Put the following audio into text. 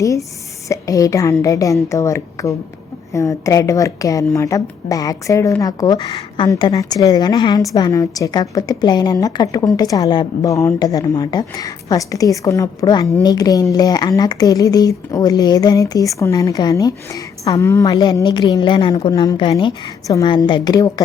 800 ఎంతో work, thread వర్కే అనమాట. బ్యాక్ సైడ్ నాకు అంత నచ్చలేదు కానీ హ్యాండ్స్ బాగానే వచ్చాయి. కాకపోతే ప్లెయిన్ అన్నా కట్టుకుంటే చాలా బాగుంటుంది అనమాట. ఫస్ట్ తీసుకున్నప్పుడు అన్నీ గ్రీన్లే అని నాకు తెలియదు లేదని తీసుకున్నాను, కానీ అమ్మ మళ్ళీ అన్నీ గ్రీన్లే అని అనుకున్నాం. కానీ సో మన దగ్గర ఒక